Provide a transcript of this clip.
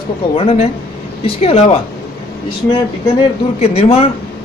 का वर्णन है। इसके अलावा इसमें बीकानेर दुर्ग के निर्माण